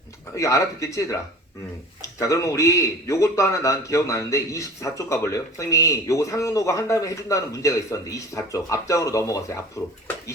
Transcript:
이게 알아듣겠지, 얘들아? 자, 그러면 우리 요것도 하나 난 기억나는데 24쪽 가볼래요? 선생님이 요거 상용로그 한 다음에 해준다는 문제가 있었는데 24쪽 앞장으로 넘어가세요. 앞으로.